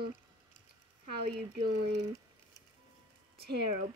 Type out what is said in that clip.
How are you doing? Terrible.